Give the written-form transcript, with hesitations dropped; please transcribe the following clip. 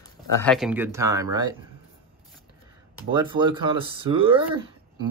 A heckin' good time, right? Bloodflow Connoisseur.